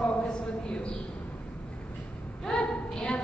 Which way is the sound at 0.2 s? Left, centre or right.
Left.